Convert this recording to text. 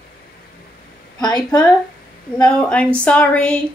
Piper? No, I'm sorry.